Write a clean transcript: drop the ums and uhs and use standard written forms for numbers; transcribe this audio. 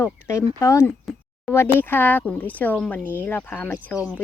กเต็มต้น สวัสดีค่ะคุณผู้ชมวันนี้เราพามาชม